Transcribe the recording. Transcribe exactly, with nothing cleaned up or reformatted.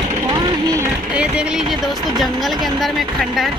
वहाँ ही है। ये देख लीजिए दोस्तों, जंगल के अंदर में खंडहर।